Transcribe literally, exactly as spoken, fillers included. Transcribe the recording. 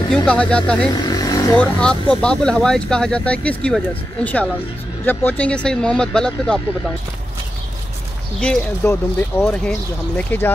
क्यों कहा जाता है और आपको बाबुल हवाइज कहा जाता है किसकी वजह से। इंशाअल्लाह जब पहुँचेंगे सैयद मोहम्मद बलद पे तो आपको बताऊँ। ये दो दुम्बे और हैं जो हम लेके जा।